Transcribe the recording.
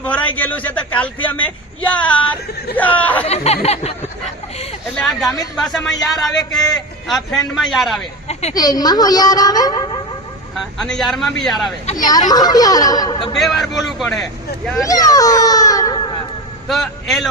ભરાઈ ગયેલું છે, તો કાલથી અમે યાર યાર. એટલે આ ગામિત ભાષામાં યાર આવે કે આ ફ્રેન્ડમાં યાર આવે? ફ્રેન્ડમાં હો યાર આવે. હા, અને યારમાં બી યાર આવે. યારમાં હો યાર આવે. તો બે વાર બોલવું પડે. યાર. તો એ.